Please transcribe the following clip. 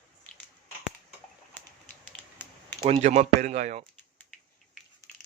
கொஞ்சமாக பெருங்காயம்.